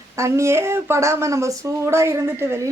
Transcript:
தண்ணியே படாமல் நம்ம சூடாக இருந்துட்டு வெளியில்.